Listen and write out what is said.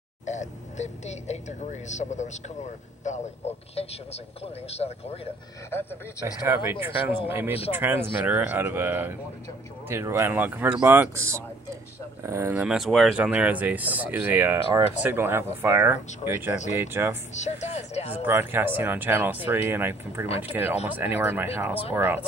At 58 degrees, some of those cooler valley locations, including Santa Clarita. At the beach, I made a transmitter out of a digital analog converter box, and the mess of wires down there is a RF signal amplifier, UHF, VHF. Sure does, This is broadcasting on channel 3, and I can pretty much get it almost anywhere in my house or outside.